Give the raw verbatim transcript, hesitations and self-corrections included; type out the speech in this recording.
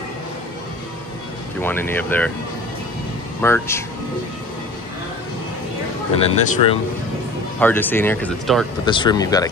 If you want any of their merch. And then this room, hard to see in here because it's dark, but this room you've got a